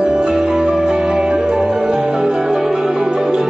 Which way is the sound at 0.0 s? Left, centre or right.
Right.